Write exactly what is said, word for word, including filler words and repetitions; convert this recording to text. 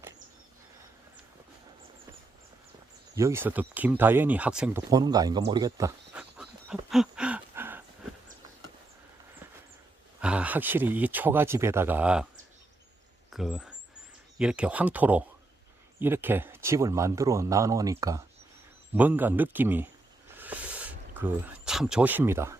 여기서 또 김다연이 학생도 보는 거 아닌가 모르겠다. 아, 확실히 이 초가집에다가 그 이렇게 황토로 이렇게 집을 만들어 놔놓으니까 뭔가 느낌이 그 참 좋습니다.